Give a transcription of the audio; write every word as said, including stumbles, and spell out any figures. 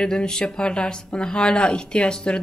Dönüş yaparlarsa bana hala ihtiyaçları.